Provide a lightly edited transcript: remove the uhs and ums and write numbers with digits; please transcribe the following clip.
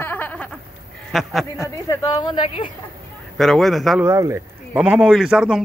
Así nos dice todo el mundo aquí. Pero bueno, es saludable. Sí. Vamos a movilizarnos un